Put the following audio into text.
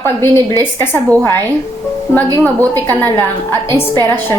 Kapag binibless ka sa buhay, maging mabuti ka na lang at inspirasyon.